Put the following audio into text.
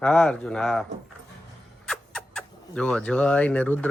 હા અર્જુન, હા. જુઓ, જય ને રુદ્ર.